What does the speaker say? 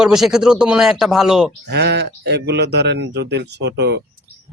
করবো, সেক্ষেত্রেও তো মনে হয় একটা ভালো। হ্যাঁ, এগুলো ধরেন যদি ছোট।